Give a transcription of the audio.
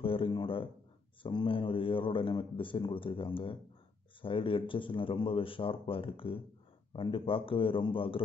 ஃபயரிங்கோட செம்மையான ஒரு aerodynamic design கொடுத்துருக்காங்க. சைடு எட்ஜஸ்லாம் ரொம்பவே ஷார்ப்பாக இருக்குது. வண்டி பார்க்கவே ரொம்ப.